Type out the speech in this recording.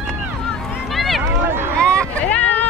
Ja!